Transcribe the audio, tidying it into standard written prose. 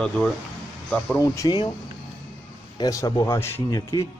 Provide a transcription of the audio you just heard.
Tá prontinho. Essa borrachinha aqui,